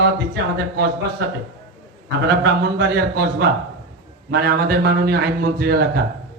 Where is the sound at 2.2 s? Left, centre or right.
Right.